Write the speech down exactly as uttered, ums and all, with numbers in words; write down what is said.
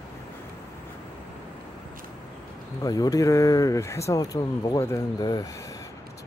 뭔가 요리를 해서 좀 먹어야 되는데.